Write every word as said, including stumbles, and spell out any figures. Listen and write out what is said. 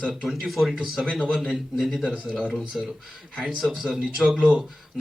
Sir twenty four into seven hour ನೆನ್ ನೆಂದಿದ್ದಾರೆ sir Arun sir. Hands up sir, ನಿಜವಾಗ್ಲೂ.